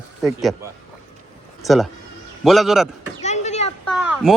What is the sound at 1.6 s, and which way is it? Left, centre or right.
Speech, centre.